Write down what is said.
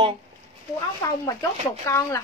Mua áo phông mà chốt một con là.